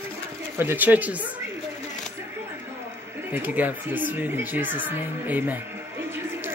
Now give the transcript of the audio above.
For the churches. Thank you, God, for this food. In Jesus' name, amen.